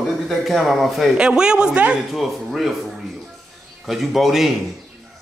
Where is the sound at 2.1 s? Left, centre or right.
Centre.